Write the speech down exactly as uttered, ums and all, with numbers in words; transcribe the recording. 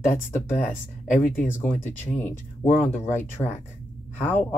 That's the best. Everything is going to change. We're on the right track. How